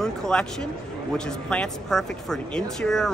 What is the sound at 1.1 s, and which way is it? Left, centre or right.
Speech, centre.